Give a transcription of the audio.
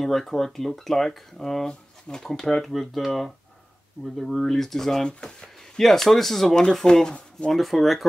Record looked like compared with the re-release design. Yeah, so this is a wonderful, wonderful record.